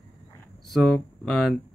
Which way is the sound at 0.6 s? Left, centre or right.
Centre.